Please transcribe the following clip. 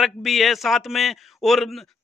भी है साथ में और।